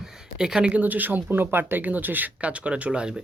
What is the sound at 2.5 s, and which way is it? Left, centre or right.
Speech, centre.